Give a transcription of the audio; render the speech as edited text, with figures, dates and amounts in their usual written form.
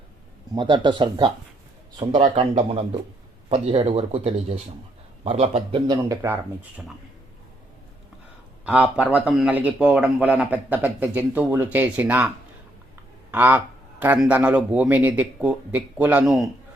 మొదట సర్గ సుందరకాండమునందు 17 వరకు తెలియజేసినాము. మరల 18 నుండి ప్రారంభించుతున్నాం. ఆ పర్వతం నలిగిపోవడం వలన పెద్ద పెద్ద జంతువులు చేసిన ఆక్రందనలు భూమిని దిక్కులను.